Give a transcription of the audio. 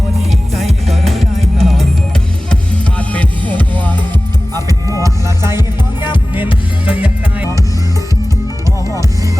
ที่ใจก็รู้ได้ตลอด อาจเป็นห่วงอาจเป็นห่วงละใจตอนย้ำเห็นจนอยากได้ พอหอก.